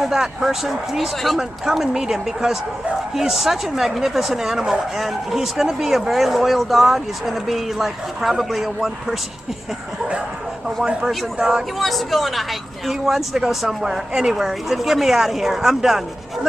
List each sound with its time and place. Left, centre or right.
0.0 s speech: centre
11.3 s speech: centre
11.8 s speech: centre